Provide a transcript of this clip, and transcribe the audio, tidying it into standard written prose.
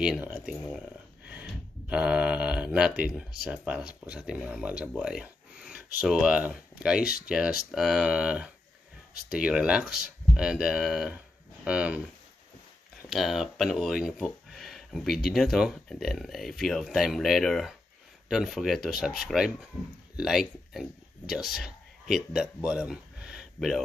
Ng ating mga natin sa para po sa ating mga mahal sa buhay. So guys, just stay relaxed and panoorin niyo po ang video na to, and then if you have time later, don't forget to subscribe, like, and just hit that button below.